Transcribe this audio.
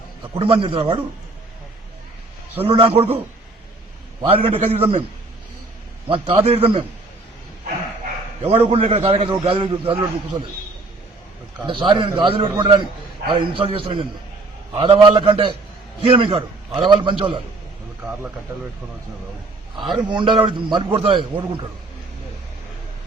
ఆ కుటుంబాన్ని తిడతారా వాడు? సొల్లు నా కొడుకు. వాడి కంటే కదిలిద్దాం మేము, మా తాత తిడతాం మేము. ఎవడు కూడా ఇక్కడ కార్యకర్తలు గాజులు గాజులు పెట్టుకుని కూర్చోలేదు. అంటే సారీ, నేను గాజులు పెట్టుకుంటారని అలా ఇన్సల్ట్ చేస్తాను నేను. ఆడవాళ్ళకంటే హీనమే కాడు, ఆడవాళ్ళు మంచి వాళ్ళు. కార్లో కట్టెలు పెట్టుకుని వచ్చిన ఆడు ఉండాలి, వాడు మలుపు కొడతా ఓడుకుంటాడు.